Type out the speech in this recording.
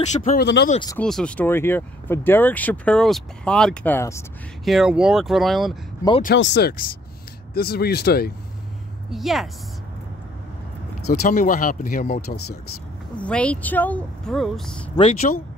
Shapiro with another exclusive story here for Derek Shapiro's podcast here at Warwick, Rhode Island, Motel 6. This is where you stay. Yes. So tell me what happened here at Motel 6. Rachel Bruce. Rachel?